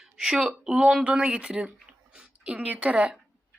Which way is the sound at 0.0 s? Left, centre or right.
Centre.